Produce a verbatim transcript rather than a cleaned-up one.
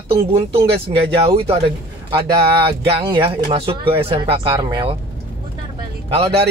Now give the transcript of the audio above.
Patung Buntung guys, nggak jauh itu ada ada gang ya yang masuk ke S M K Karmel. Kalau dari